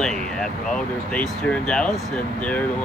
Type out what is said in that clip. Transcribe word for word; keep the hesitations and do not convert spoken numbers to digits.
After all, they're based here in Dallas, and they're the